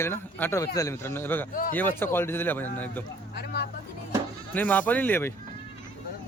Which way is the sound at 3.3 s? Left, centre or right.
Left.